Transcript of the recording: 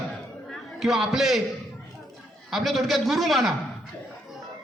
किंवा आपले आपले थोडक्यात गुरु माना.